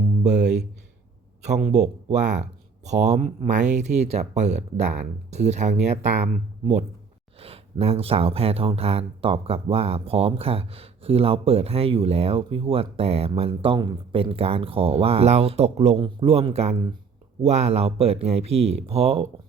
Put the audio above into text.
เบย ช่องบกว่าพร้อมไหมที่จะเปิดด่าน คือทางเนี้ยตามหมด นางสาวแพทองธารตอบกลับว่าพร้อมค่ะ คือเราเปิดให้อยู่แล้วพี่ฮวดแต่มันต้องเป็นการขอว่าเราตกลงร่วมกันว่าเราเปิดไงพี่ เพราะ